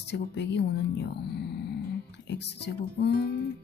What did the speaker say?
X제곱 빼기 5는 0. X제곱은